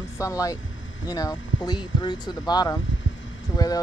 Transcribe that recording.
Sunlight, you know, bleed through to the bottom to where they'll